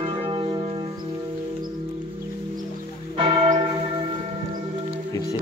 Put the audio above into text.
(no speech)